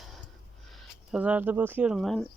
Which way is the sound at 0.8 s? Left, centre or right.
Centre.